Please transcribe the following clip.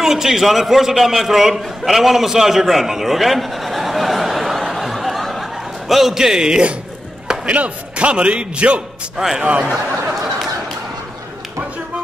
With cheese on it, force it down my throat, and I want to massage your grandmother, okay? Okay. Enough comedy jokes. All right, What's your